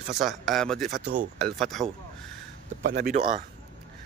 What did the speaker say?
Fasah, Masjid Fathu, Al-Fathu. Tempat Nabi doa.